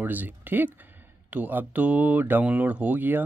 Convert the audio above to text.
Zip, ठीक। तो अब तो डाउनलोड हो गया।